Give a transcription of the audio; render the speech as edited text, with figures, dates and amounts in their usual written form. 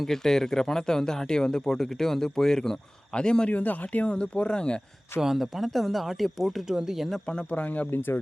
கிட்ட இருக்கிற பணத்தை வந்து ஆட்டையை வந்து போட்டுக்கிட்டு வந்து போயிருக்கணும். அதே மாதிரி வந்து ஆட்டையும் வந்து போடுறாங்க. ஸோ அந்த பணத்தை வந்து ஆட்டையை போட்டுட்டு வந்து என்ன பண்ண போகிறாங்க அப்படின்னு சொல்லிட்டு.